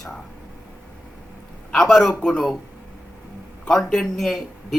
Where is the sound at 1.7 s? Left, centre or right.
Centre.